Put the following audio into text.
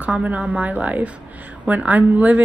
Comment on my life when I'm living.